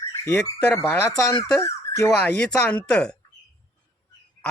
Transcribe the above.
एकतर बाळाचा अंत किंवा आईचा अंत.